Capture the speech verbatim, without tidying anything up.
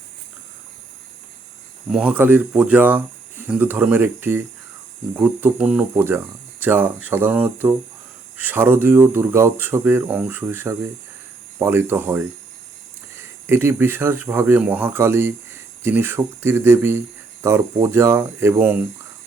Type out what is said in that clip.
মহাকালীর পূজা হিন্দু ধর্মের একটি গুরুত্বপূর্ণ পূজা, যা সাধারণত শারদীয় দুর্গা উৎসবের অংশ হিসাবে পালিত হয়। এটি বিশেষভাবে মহাকালী, যিনি শক্তির দেবী, তার পূজা এবং।